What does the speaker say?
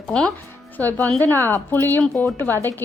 இருக்கும். ஸோ இப்போ வந்து நான் புளியும் போட்டு வதக்கி.